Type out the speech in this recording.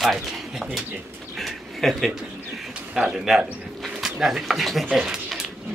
Haydi. Nalin, nalin. Nalin.